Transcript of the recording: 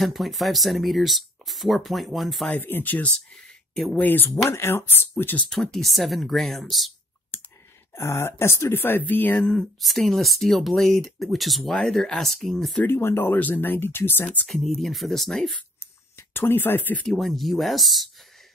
10.5 centimeters, 4.15 inches. It weighs 1 ounce, which is 27 grams. S35VN stainless steel blade, which is why they're asking $31.92 Canadian for this knife. $25.51 US.